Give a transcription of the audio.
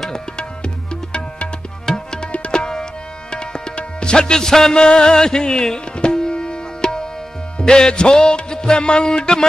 چھڈساں نہیں اے جھوک تے منڈ۔